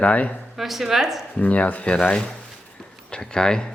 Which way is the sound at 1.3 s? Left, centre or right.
Left.